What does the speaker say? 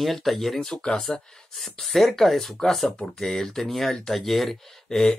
El taller en su casa, cerca de su casa, porque él tenía el taller.